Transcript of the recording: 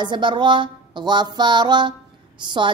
ज़बर रा, गफ़ारा। साद।